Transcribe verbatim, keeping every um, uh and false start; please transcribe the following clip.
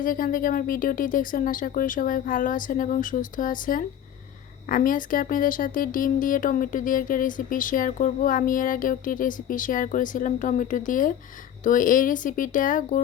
যেখান থেকে আমার ভিডিওটি দেখছেন, আশা করি সবাই ভালো আছেন এবং সুস্থ আছেন। আমি আজকে আপনাদের সাথে ডিম দিয়ে টমেটো দিয়ে একটা রেসিপি শেয়ার করব। আমি এর আগে একটি রেসিপি শেয়ার করেছিলাম টমেটো দিয়ে। তো এই রেসিপিটা।